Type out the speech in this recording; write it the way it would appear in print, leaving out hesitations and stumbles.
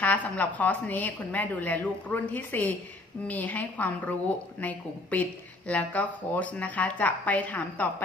สำหรับคอร์สนี้คุณแม่ดูแลลูกรุ่นที่ 4 มีให้ความรู้ในกลุ่มปิด แล้วก็โค้ชนะคะจะไปถามตอบ